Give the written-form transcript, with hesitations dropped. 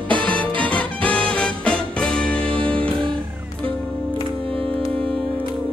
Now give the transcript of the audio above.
(no speech)